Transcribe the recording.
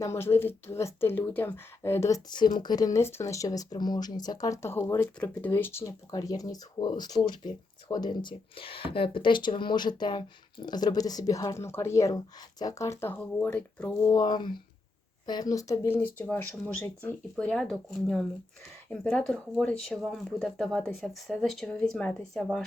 На можливість довести людям, довести своєму керівництву, на що ви спроможні. Ця карта говорить про підвищення по кар'єрній службі, сходинці, про те, що ви можете зробити собі гарну кар'єру. Ця карта говорить про певну стабільність у вашому житті і порядок у ньому. Імператор говорить, що вам буде вдаватися все, за що ви візьметеся.